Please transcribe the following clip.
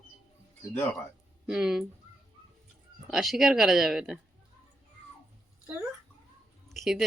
খিদেও খায়। অস্বীকার করা যাবে না। খিদে।